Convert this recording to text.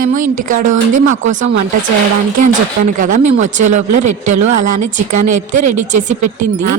ఏమో ఇంటికాడ ఉంది మా కోసం వంట చేయడానికి అని చెప్పాను కదా. మేము వచ్చే లోపల రొట్టెలు అలానే చికెన్ అయితే రెడీ చేసి పెట్టింది.